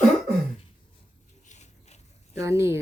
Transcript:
ตอนนี้